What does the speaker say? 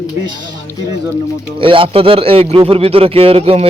20-30 জনের মতো। এই আপনাদের এই গ্রুপের ভিতরে কেউ এরকম?